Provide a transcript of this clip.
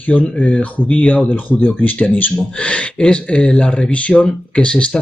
Judía o del judeocristianismo. Es la revisión que se está